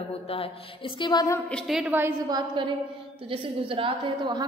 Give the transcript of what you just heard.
होता है। इसके बाद हम स्टेट वाइज बात करें तो जैसे गुजरात है तो वहाँ।